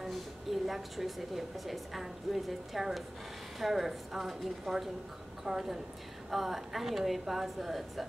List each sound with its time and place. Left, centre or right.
0.0 s a woman's voice: centre